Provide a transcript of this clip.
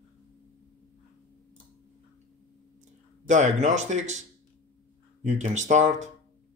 Diagnostics, you can start.